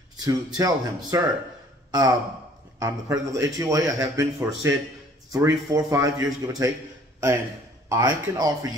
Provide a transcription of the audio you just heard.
To tell him, sir, I'm the president of the HOA. I have been for said 3, 4, 5 years, give or take, and I can offer you.